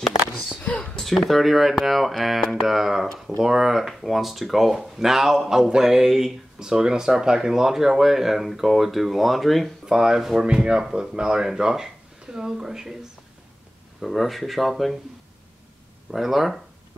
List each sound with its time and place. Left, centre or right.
0.6 s a sound: left
0.9 s speech: centre
9.8 s speech: centre
14.0 s speech: centre
16.1 s speech: centre